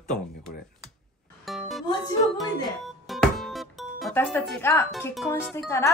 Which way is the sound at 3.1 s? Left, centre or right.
Centre.